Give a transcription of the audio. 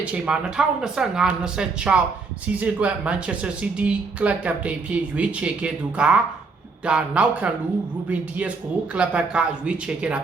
အချိန်မှာ2025-26 season အတွက် Manchester City Club Captain ဖြစ်ရွေးချယ်ခဲ့သူကဒါနောက်ခံလူ Ruben Dias ကို club ဘက်ကရွေးချယ်ခဲ့တာ။